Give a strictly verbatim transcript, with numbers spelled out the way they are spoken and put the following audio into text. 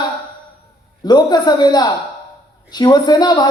लोकसभेला शिवसेना.